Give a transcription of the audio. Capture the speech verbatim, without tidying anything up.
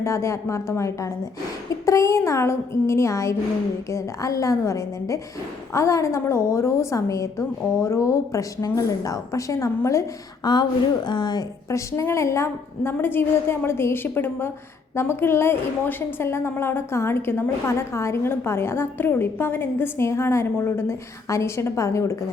അതെ ആത്മാർത്ഥമായിട്ടാണെന്ന്. ഇത്രയും നാളും ഇങ്ങനെ ആയിരുന്നു എന്ന് ചോദിക്കുന്നുണ്ട്. അല്ല എന്ന് പറയുന്നുണ്ട്. അതാണ് നമ്മൾ ഓരോ സമയത്തും ഓരോ പ്രശ്നങ്ങളുണ്ടാവും. പക്ഷേ നമ്മൾ ആ ഒരു പ്രശ്നങ്ങളെല്ലാം നമ്മുടെ ജീവിതത്തെ നമ്മൾ ദേഷ്യപ്പെടുമ്പോൾ നമുക്കുള്ള ഇമോഷൻസ് എല്ലാം നമ്മളവിടെ കാണിക്കും. നമ്മൾ പല കാര്യങ്ങളും പറയും. അത് അത്രയേ ഉള്ളൂ. ഇപ്പം അവൻ എന്ത് സ്നേഹമാണ് അനുമോളോടെന്ന് അനീഷേട്ടൻ പറഞ്ഞു കൊടുക്കുന്നത്.